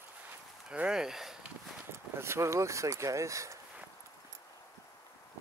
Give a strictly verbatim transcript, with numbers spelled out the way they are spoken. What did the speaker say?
Alright, that's what it looks like, guys.